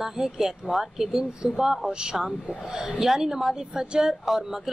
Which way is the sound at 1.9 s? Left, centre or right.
Right.